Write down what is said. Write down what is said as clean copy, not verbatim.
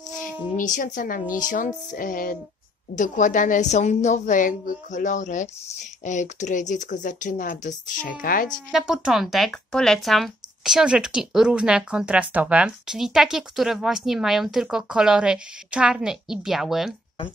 Z miesiąca na miesiąc dokładane są nowe jakby kolory, które dziecko zaczyna dostrzegać. Na początek polecam książeczki różne kontrastowe, czyli takie, które właśnie mają tylko kolory czarny i biały.